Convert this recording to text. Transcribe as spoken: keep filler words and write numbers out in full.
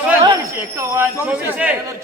चोवीसशे एकावन्न. चोवीसशे.